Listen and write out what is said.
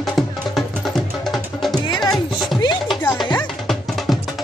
ډېره شپې دي دا.